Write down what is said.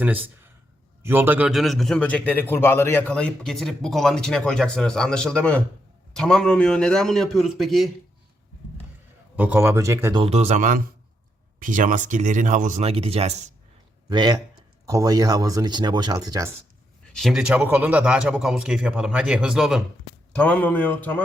Yolda gördüğünüz bütün böcekleri, kurbağaları yakalayıp getirip bu kovanın içine koyacaksınız. Anlaşıldı mı? Tamam Romeo, neden bunu yapıyoruz peki? Bu kova böcekle dolduğu zaman pijamaskillerin havuzuna gideceğiz. Ve kovayı havuzun içine boşaltacağız. Şimdi çabuk olun da daha çabuk havuz keyfi yapalım. Hadi hızlı olun. Tamam Romeo, tamam.